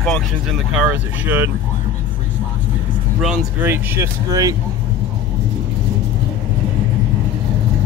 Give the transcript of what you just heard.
Functions in the car as it should. Runs great, shifts great.